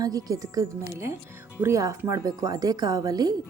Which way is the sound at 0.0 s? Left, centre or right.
Right.